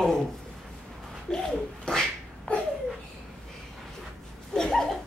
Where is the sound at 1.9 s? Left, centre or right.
Centre.